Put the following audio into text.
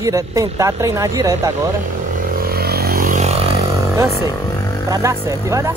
Tentar treinar direto agora. Cansei. Pra dar certo. E vai dar.